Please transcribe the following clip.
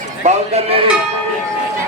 Bouncer ladies.